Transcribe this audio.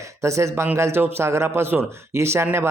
तसेच बंगालच्या उपसागरापासून ईशान्य.